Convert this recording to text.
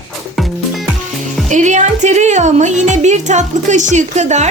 Eriyen tereyağıma yine bir tatlı kaşığı kadar